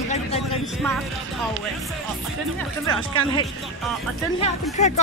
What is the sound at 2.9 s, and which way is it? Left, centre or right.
Speech, centre.